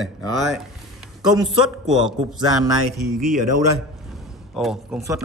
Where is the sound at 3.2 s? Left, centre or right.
Right.